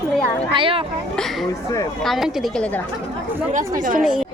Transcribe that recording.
আয়ো। কারেন্ট দিকে যারা।